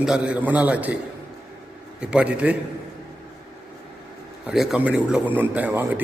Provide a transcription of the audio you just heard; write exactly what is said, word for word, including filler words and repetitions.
வந்தார், ரொம்ப நாள் ஆச்சு. நிப்பாட்டிட்டு அப்படியே கம்பெனி உள்ளே கொண்டு வந்துட்டேன். வாங்க.